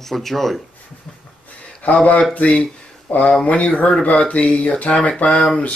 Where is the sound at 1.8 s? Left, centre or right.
Left.